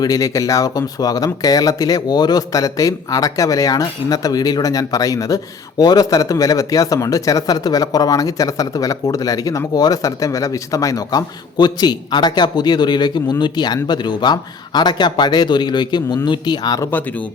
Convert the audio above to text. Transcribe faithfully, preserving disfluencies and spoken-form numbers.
വീഡിയോയിലേക്ക് എല്ലാവർക്കും സ്വാഗതം. കേരളത്തിലെ ഓരോ സ്ഥലത്തെയും അടക്ക വിലയാണ് ഇന്നത്തെ വീഡിയോയിലൂടെ ഞാൻ പറയുന്നത്. ഓരോ സ്ഥലത്തും വില വ്യത്യാസമുണ്ട്. ചില സ്ഥലത്ത് വില കുറവാണെങ്കിൽ ചില സ്ഥലത്ത് വില കൂടുതലായിരിക്കും. നമുക്ക് ഓരോ സ്ഥലത്തെയും വില വിശദമായി നോക്കാം. കൊച്ചി അടയ്ക്ക പുതിയത് ഒരു കിലോയ്ക്ക് മുന്നൂറ്റി അൻപത് രൂപ, അടയ്ക്ക പഴയത് ഒരു കിലോയ്ക്ക് മുന്നൂറ്റി അറുപത് രൂപ.